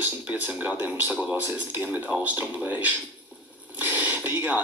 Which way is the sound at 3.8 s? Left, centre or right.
Right.